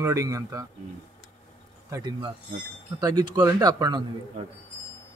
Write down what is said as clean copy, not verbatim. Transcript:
Loading ఎంత? 13 bar. తగ్గించుకోవాలంటే up and down ఇవి. Okay.